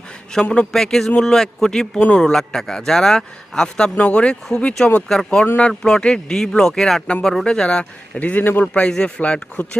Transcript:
সম্পূর্ণ প্যাকেজ মূল্য 1,15,00,000 টাকা। যারা আফতাবনগরে খুবই চমৎকার কর্নার প্লটে ডি ব্লকের 8 নম্বর রোডে যারা রিজনেবল প্রাইসে ফ্ল্যাট খুঁজছে।